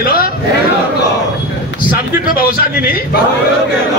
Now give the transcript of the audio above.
Samedi mpe bakoza nini?